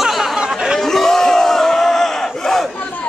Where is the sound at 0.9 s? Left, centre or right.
Centre.